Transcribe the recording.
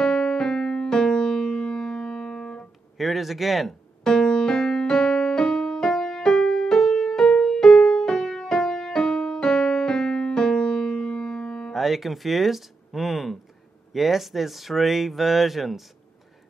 Here it is again. Are you confused? Yes, there's three versions.